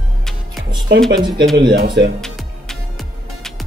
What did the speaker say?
Gusto ko yung pancit canton nila kasi.